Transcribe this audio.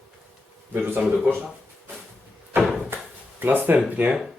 Wyrzucamy do kosza. Następnie